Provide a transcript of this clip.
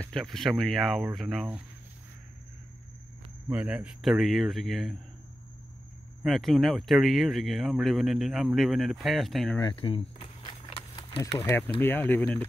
Up for so many hours and all. Well, that was 30 years ago. Raccoon, that was 30 years ago. I'm living in the past, ain't a raccoon? That's what happened to me. I living in the